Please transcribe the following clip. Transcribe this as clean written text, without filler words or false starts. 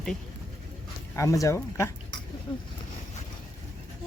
આ મજા આવો કા?